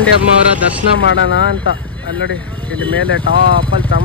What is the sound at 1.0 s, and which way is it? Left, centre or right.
Speech, left.